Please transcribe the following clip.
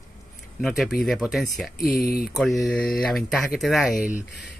No te pide potencia. Y con la ventaja que te da el